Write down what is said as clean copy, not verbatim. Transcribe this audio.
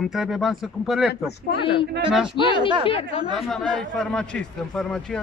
Îmi trebuie bani să cumpăr laptop. Ei ne cer. Doamna mea e farmacist. În farmacie.